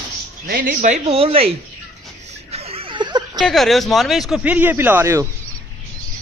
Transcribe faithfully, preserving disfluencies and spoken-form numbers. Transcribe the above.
नहीं नहीं भाई, बोल रही। क्या कर रहे हो उस्मान भाई, इसको फिर ये पिला रहे हो?